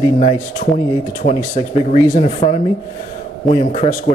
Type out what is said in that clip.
Knights 28-26. Big reason in front of me. William Kresco,